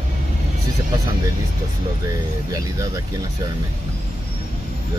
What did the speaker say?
Sí se pasan de listos los de vialidad aquí en la Ciudad de México.